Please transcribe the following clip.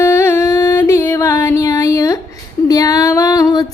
देवा न्याय द्यावा हो.